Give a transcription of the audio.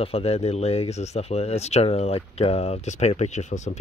Stuff like that, their legs and stuff like that. It's trying to like just paint a picture for some people.